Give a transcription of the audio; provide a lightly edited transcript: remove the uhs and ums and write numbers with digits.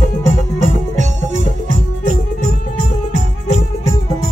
(no speech)